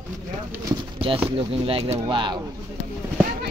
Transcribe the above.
Just looking like the wow.